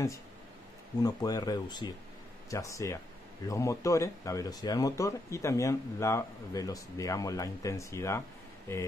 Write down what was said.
Uno puede reducir ya sea los motores, la velocidad del motor y también digamos, la intensidad.